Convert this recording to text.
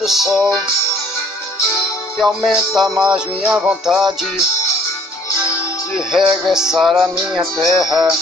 Do sol, que aumenta mais minha vontade de regressar à minha terra.